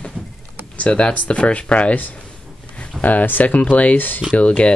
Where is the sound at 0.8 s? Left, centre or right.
Left.